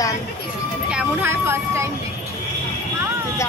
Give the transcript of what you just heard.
কেমন হয় first time দেখি।